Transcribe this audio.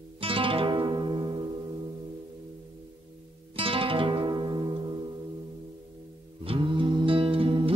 (no speech)